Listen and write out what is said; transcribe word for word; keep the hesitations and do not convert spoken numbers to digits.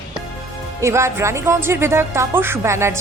এবার রানীগঞ্জের বিধায়ক তাপস ব্যানার্জি।